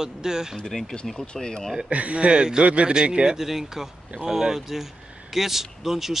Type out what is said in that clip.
De. Drinken is niet goed voor je, jongen. Nee, ik ga Nooit meer drinken, niet meer drinken. Oh, de. Kids, don't you